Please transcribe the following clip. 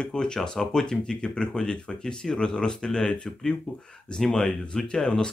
Часу. А потім тільки приходять фахівці, розстеляють цю плівку, знімають взуття, і воно.